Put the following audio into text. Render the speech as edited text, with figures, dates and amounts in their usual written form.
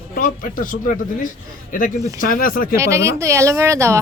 Top একটা সুন্দর একটা জিনিস, এটা কিন্তু চায়না ছাড়া কেউ পারবে না। এটা কিন্তু অ্যালোভেরা দেওয়া।